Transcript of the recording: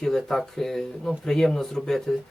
Так, ну, приємно зробити.